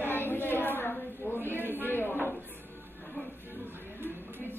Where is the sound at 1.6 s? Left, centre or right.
Right.